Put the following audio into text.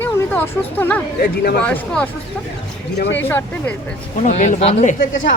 উনি তো অসুস্থ না, বয়স্ক অসুস্থ, সেই শর্তে বেল পেয়েছে। কোনো বেল বন্ডে?